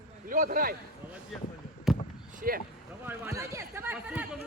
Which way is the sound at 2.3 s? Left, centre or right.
Right.